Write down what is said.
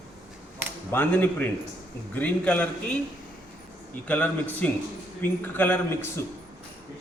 Bandhani print, green కలర్కి ఈ colour mixing, pink colour mix.